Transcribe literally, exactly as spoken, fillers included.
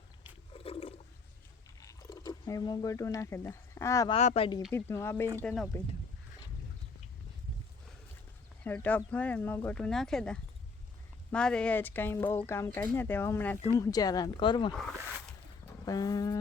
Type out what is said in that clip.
એ મોગોટું નાખે દા. આ આ પાડી પીધું, આ બે તો ન પીધું. હવે ટપ ભરે ને મગોટું નાખે દા. મારે એ જ કંઈ બહુ કામકાજ ને તે હમણાં ધૂ ચારા કરવા પણ.